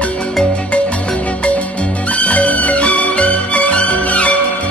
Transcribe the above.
(no speech)